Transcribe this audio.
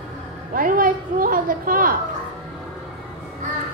Why do I still have the cops?